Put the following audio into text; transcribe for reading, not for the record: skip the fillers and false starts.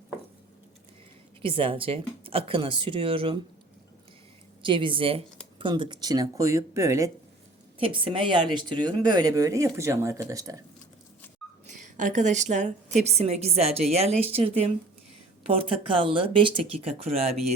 Güzelce akına sürüyorum. Cevize fındık içine koyup böyle tepsime yerleştiriyorum. Böyle böyle yapacağım arkadaşlar. Arkadaşlar, tepsime güzelce yerleştirdim. Portakallı 5 dakika kurabiye.